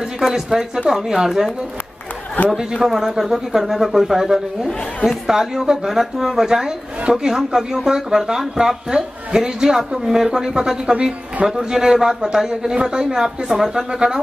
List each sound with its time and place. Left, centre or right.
0.0 s speech: centre
2.7 s speech: centre
7.0 s speech: right
7.2 s speech: centre